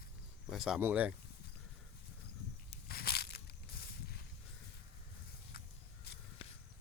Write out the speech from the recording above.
บ่าย 3 โมงแลง